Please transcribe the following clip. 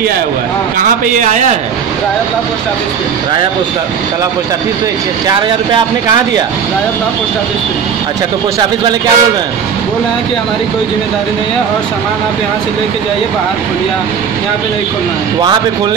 आया हुआ है। हाँ। कहाँ पे ये आया है? राजातालाब पोस्ट ऑफिस पे। राजा पोस्ट कला पोस्ट ऑफिस पे। 4000 रुपया आपने कहाँ दिया? राजातालाब पोस्ट ऑफिस पे। अच्छा, तो पोस्ट ऑफिस वाले क्या बोल रहे हैं? बोल रहे हैं कि हमारी कोई जिम्मेदारी नहीं है और सामान आप यहाँ से लेके जाइए, बाहर खोलिए, यहाँ पे नहीं खोलना है। वहाँ पे खोलने।